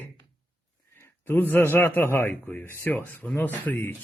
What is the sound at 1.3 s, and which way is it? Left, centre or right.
A man's voice, left.